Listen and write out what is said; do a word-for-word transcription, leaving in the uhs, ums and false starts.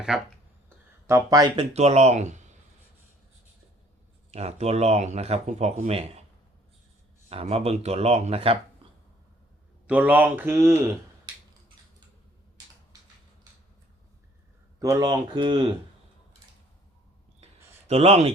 ครับ ต่อไปเป็นตัวรอง อ่าตัวรองนะครับ คุณพ่อคุณแม่ อ่ามาเบิ่งตัวรองนะครับ ตัวรองคือ ตัวรองคือ ตัวรองนี่